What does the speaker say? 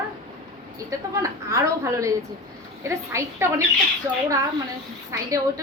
এটা তো আমার আরও ভালো লেগেছে। এটা সাইডটা অনেকটা চওড়া, মানে সাইডে ওটা।